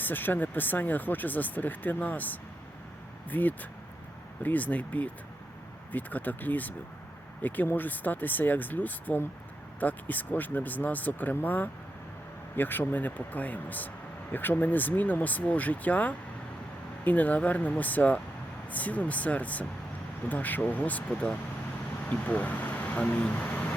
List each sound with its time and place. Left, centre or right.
0.0 s speech: left